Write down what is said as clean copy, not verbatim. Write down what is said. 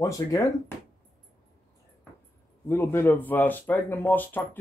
Once again, a little bit of sphagnum moss tucked